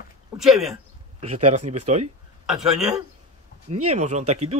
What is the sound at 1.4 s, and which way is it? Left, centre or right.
Speech, right.